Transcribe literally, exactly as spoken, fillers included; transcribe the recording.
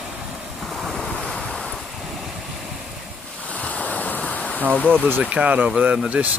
Although there's a car over there in the distance.